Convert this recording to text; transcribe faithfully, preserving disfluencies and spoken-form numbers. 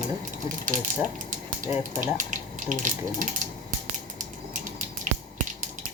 എടുത്ത് വെച്ച വേപ്പില ഇട്ട് കൊടുക്കുകയാണ്.